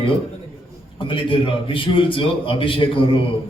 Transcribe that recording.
ಆಮೇಲೆ ಇದರ ವಿಜುವಲ್ಸ್ ಅಭಿಷೇಕ್ ಅವರು.